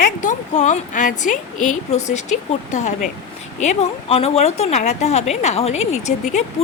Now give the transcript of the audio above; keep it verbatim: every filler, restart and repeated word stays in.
একদম কম আঁচে এই প্রসেসটি করতে হবে এবং অনবরত নাড়াতে হবে, না হলে নিচের দিকে।